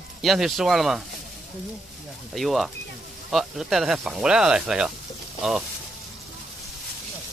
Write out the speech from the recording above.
盐水使完了吗？还有啊。哦，这个袋子还翻过来了，还要。哦。